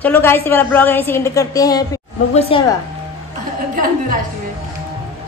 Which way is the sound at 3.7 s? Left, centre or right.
Right.